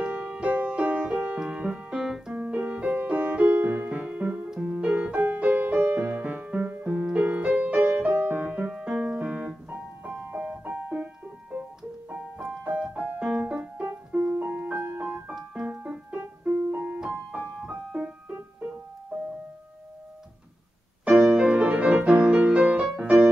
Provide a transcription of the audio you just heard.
(no speech)